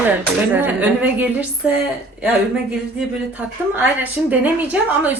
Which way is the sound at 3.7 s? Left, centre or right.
Centre.